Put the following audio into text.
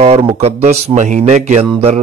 और मुक़द्दस महीने के अंदर।